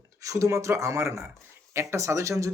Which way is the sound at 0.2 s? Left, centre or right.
Right.